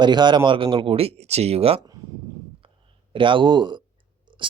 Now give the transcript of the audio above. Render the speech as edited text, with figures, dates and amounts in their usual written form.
പരിഹാരമാർഗങ്ങൾ കൂടി ചെയ്യുക. രാഹു.